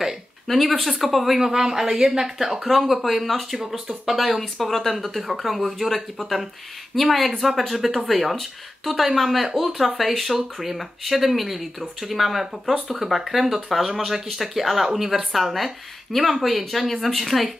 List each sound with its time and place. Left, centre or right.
0.5 s speech: centre
1.4 s speech: centre
3.5 s speech: centre
4.0 s speech: centre